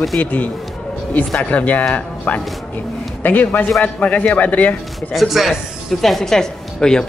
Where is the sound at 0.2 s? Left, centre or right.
Left.